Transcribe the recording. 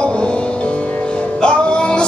Along the